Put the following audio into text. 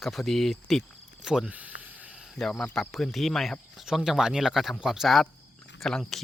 ก็พอดีติดฝน เดี๋ยวมาปรับพื้นที่ใหม่ครับ ช่วงจังหวะนี้เราก็ทำความสะอาดกำลัง